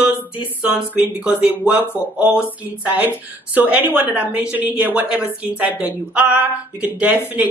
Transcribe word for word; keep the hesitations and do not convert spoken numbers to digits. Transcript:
This sunscreen because they work for all skin types. So anyone that I'm mentioning here, whatever skin type that you are, you can definitely